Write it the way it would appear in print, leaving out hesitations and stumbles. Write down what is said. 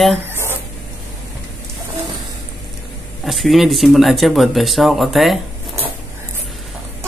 Ya. Es krimnya disimpan aja buat besok, oke?